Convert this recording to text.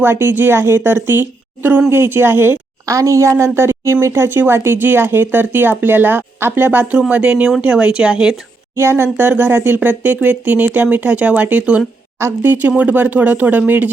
वाटी जी आहे तर ती उतरून घ्यायची आहे आणि यानंतर ही मिठाची वाटी जी आहे तर ती आपल्याला आपल्या बाथरूममध्ये नेऊन ठेवायची आहेत. यानंतर घरातील प्रत्येक व्यक्तीने त्या मिठाच्या वाटीतून अगदी चिमूटभर थोडं थोडं मीठ.